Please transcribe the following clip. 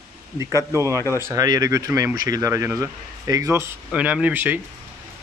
Dikkatli olun arkadaşlar. Her yere götürmeyin bu şekilde aracınızı. Egzoz önemli bir şey.